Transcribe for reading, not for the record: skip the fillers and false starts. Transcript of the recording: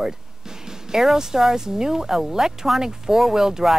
Aerostar's new electronic four-wheel drive.